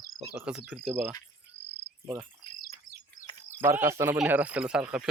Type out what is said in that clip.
बघा कसं फिरते बघा. बघा, बारका असताना पण ह्या रस्त्याला सारखा.